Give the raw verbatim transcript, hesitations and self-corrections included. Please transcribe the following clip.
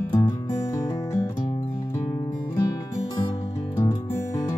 (no speech)